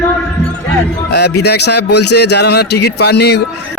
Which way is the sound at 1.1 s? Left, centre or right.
Left.